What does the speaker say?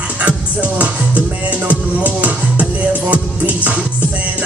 I'm Tune, the man on the moon. I live on the beach, get the sand.